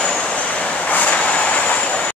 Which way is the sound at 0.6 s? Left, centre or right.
Left.